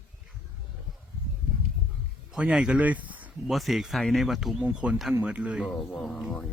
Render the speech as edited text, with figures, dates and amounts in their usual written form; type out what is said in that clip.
พ่อใหญ่ก็เลยบ่เสกใส่ในวัตถุมงคลทั้งหมดเลย บ่บ่บ่